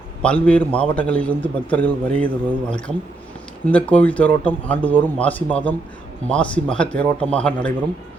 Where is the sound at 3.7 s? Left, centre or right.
Centre.